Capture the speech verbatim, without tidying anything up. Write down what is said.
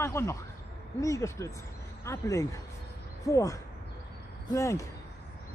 Runden noch. Liegestütz, ablegen, vor, Plank.